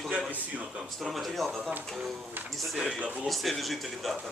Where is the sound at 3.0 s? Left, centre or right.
Right.